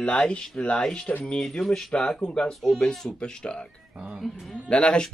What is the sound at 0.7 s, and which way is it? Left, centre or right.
Speech, centre.